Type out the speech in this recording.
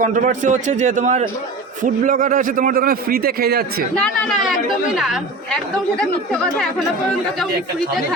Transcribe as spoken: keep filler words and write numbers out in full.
Controversy হচ্ছে যে তোমার ফুড ব্লগাররা এসে তোমার দোকানে ফ্রিতে খেয়ে যাচ্ছে। না না না, একদমই না, একদম সেটা মিথ্যে কথা। এখনো পর্যন্ত কেউ ফ্রিতে।